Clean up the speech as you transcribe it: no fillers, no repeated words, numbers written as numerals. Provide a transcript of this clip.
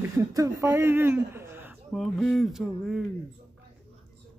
The fighting. My man's hilarious.